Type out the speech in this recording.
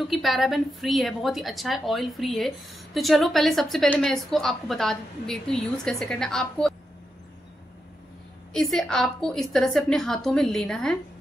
कि paraben free है, बहुत ही अच्छा है, ऑयल फ्री है। तो चलो पहले सबसे पहले मैं इसको आपको बता देती हूँ यूज कैसे करना है। आपको इसे आपको इस तरह से अपने हाथों में लेना है।